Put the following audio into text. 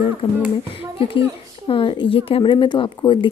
और कमरों में, क्योंकि ये कैमरे में तो आपको।